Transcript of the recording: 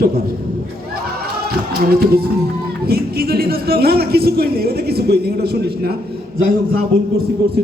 TikToker. আমি তো বুঝিনি। কি কইলি দোস্ত? না না, কিছু কই নেই, ওটা কিছু কই নেই, ওটা শুনিস না। যাই হোক, যা ভুল করছি করছি।